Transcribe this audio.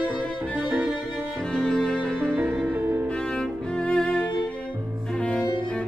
(no speech)